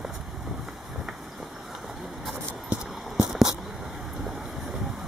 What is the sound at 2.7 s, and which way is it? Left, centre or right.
Clip-clop, centre.